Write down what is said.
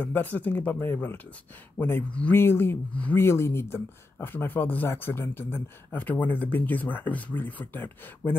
That's the thing about my relatives. When I really, really need them, after my father's accident and then after one of the binges where I was really freaked out, when